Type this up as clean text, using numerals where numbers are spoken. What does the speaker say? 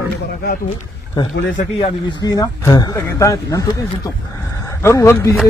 Barakaatuhu. Obboleessa kiyyaa mi miskiina. Dhageettaaniti nan tuqin sin tuqu. Garuu Rabbi.